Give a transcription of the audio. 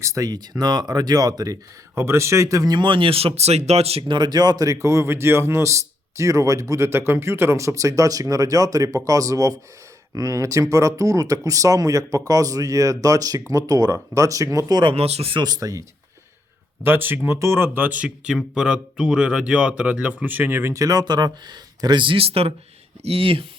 Стоїть на радіаторі. Обращайте внимание, щоб цей датчик на радіаторі, коли ви діагностувати будете комп'ютером, щоб цей датчик на радіаторі показував температуру таку саму, як показує датчик мотора. Датчик мотора в нас усе стоїть. Датчик мотора, датчик температури радіатора для включення вентилятора, резистор і.